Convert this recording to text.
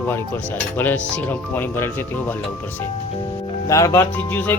વાળી પડશે આજે, ભલે શીરમ પાણી ભરેલું છે તેવું વાર લાવવું પડશે. દાળ ભાત થઈ ગયું છે.